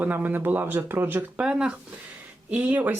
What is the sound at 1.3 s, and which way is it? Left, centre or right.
Speech, centre.